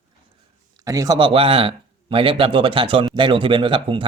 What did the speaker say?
อันนี้เขาบอกว่าหมายเลขประจำตัวประชาชนได้ลงทะเบียนไว้กับกรุงไทย